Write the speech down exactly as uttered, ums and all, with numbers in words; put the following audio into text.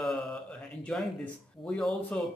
Uh, enjoying this. We also.